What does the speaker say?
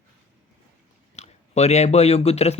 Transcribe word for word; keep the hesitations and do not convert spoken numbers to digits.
पर्याय ब योग्य उत्तर.